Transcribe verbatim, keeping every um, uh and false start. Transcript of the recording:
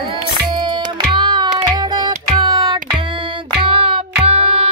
मायड़ काढ।